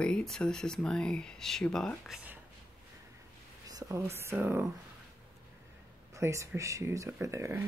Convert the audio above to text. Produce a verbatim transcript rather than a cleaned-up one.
So this is my shoe box. There's also a place for shoes over there.